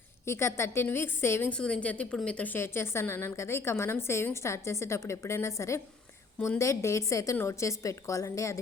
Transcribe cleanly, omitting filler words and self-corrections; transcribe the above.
ఇక 13 weeks savings గురించి అయితే ఇప్పుడు మీతో షేర్ చేస్తాను అన్నాను కదా. ఇక మనం సేవింగ్స్ స్టార్ట్ చేసేటప్పుడు ఎప్పుడైనా సరే ముందే డేట్స్ అయితే నోట్ చేసి పెట్టుకోవాలండి. అది.